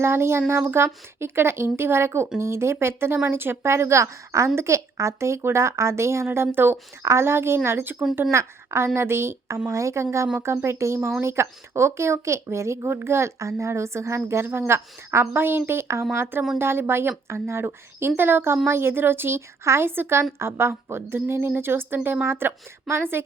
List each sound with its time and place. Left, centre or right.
0.0 s a woman's voice: right
7.0 s a woman's voice: right
9.6 s a woman's voice: right